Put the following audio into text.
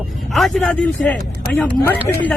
આજના દિવસે અહીંયા મરી.